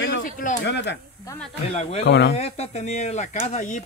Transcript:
Jonathan, el abuelo de esta tenía la casa allí.